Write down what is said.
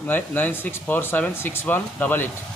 96476188.